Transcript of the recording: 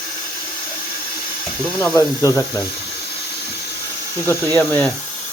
Lub nawet do zakrętu. I gotujemy.